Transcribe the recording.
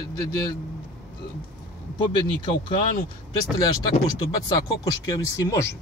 Gdje pobjednika u Kanu predstavljaš tako što baca kokoške, mislim, može.